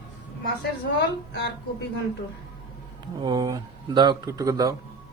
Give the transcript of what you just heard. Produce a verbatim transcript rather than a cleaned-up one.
মাছের ঝোল আর কপি ঘন্ট। ও, দাও, একটু একটু করে দাও।